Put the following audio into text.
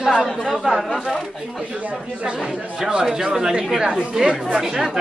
Bardzo, bardzo. Działa na niwie kultury właśnie.